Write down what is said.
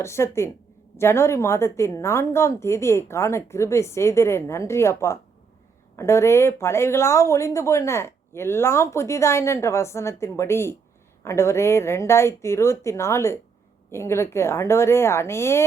வருஷத்தின் ஜனவரி மாதத்தின் 4ஆம் தேதியை காண கிருபை செய்திரே, நன்றி அப்பா. ஆண்டவரே, பழையவர்களாம் ஒளிந்து போன, எல்லாம் புதிதாயின என்ற வசனத்தின்படி ஆண்டவரே 2024 எங்களுக்கு ஆண்டவரே அநேக.